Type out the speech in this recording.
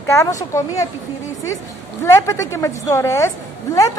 Νοσοκομεία, επιχειρήσεις, βλέπετε και με τις δωρεές, βλέπετε.